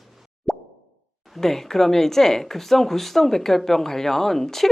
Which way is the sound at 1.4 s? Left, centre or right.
Centre.